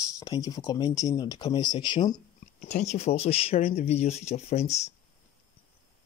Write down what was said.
Thank you for commenting on the comment section. Thank you for also sharing the videos with your friends.